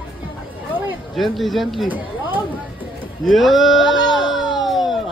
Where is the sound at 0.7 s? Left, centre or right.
Centre.